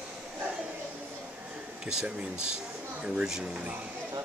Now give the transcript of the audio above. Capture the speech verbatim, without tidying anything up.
Guess that means originally.